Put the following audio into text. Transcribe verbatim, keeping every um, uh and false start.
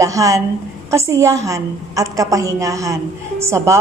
Kasiyahan at kapahingahan sa.